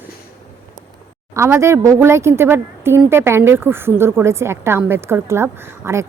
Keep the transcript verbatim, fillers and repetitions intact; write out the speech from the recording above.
আমাদের বগুলায় কিন্তু এবার তিনটে প্যান্ডেল খুব সুন্দর করেছে, একটা আম্বেদকর ক্লাব আর একটা।